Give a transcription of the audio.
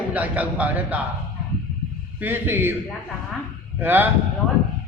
ได้ใจฝ่ายได้ตา ปี 4 รักษา นะ รถ